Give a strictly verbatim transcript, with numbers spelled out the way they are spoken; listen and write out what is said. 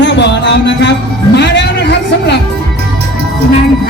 ท่าบ่อเรานะครับ มาแล้วนะครับสำหรับ นาง